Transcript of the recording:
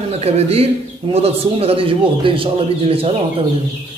كبديل المضاد السموم اللي غادي نجيبوه غدا ان شاء الله بإذن الله تعالى ونعطيو.